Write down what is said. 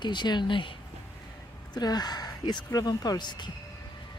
Zielnej, która jest królową Polski.